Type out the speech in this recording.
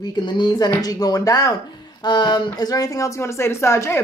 Weak in the knees energy going down. Is there anything else you want to say to Sajay